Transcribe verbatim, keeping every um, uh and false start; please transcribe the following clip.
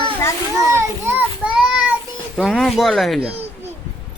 તો હું બોલે એટલે?